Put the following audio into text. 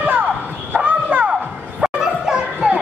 Kanla, kentte.